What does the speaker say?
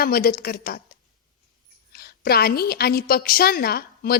मदत करतात. प्राणी आणि पक्ष्यांना.